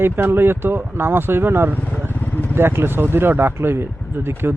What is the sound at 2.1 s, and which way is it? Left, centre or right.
Vehicle, left.